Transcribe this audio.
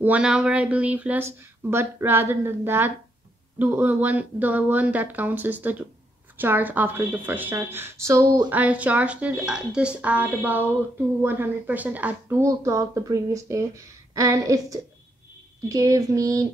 1 hour, I believe, less. But rather than that, the one that counts is the charge after the first charge. So I charged this at about to 100% at 2 o'clock the previous day, and it gave me